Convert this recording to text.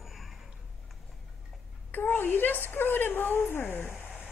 Girl, you just screwed him over.